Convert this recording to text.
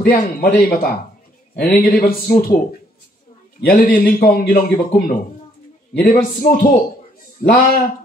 Pdiang ma dei mata. Hynrei ngi dei ban sngewthuh ïa lade nyngkong ngi long kiba kumno. Ngi dei ban sngewthuh la.